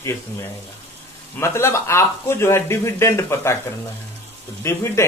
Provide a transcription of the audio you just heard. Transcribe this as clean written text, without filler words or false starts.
Case में आएगा। मतलब आपको जो है डिविडेंड पता करना है, तो डिविडेंड।